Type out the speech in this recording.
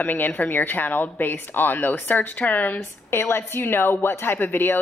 Coming in from your channel based on those search terms. It lets you know what type of videos